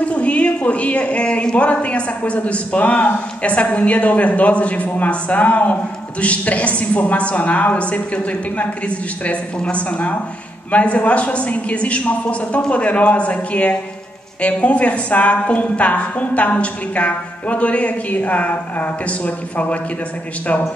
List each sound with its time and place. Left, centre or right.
0.0 s a woman's voice: left